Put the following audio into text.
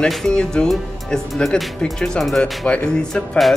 Next thing you do is look at the pictures on the white adhesive pad.